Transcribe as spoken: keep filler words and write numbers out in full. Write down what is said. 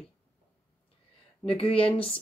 Nguyen's.